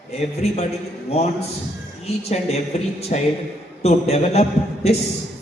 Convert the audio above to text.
Everybody wants each and every child to develop this.